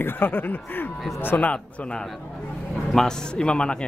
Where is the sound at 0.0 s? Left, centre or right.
Left.